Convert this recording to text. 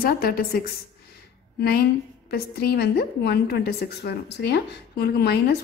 36, 9 + 3 வந்து 126 வரும். சரியா? உங்களுக்கு மைனஸ்.